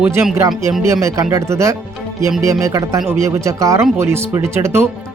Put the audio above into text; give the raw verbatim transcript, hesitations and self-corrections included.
പൂജ്യം gram M D M A കണ്ടെടുത്തത്. M D M A കടത്താൻ ഉപയോഗിച്ച കാറും പോലീസ് പിടിച്ചെടുത്തു.